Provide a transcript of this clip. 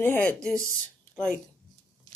It had this like